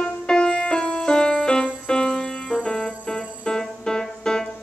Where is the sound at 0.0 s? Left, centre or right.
Centre.